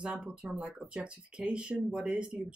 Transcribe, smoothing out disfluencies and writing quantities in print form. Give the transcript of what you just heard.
Example term like objectification. What is the